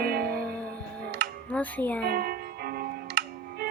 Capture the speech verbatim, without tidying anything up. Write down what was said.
Nasıl yani?